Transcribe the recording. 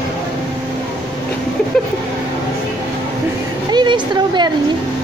Ayun yung strawberry.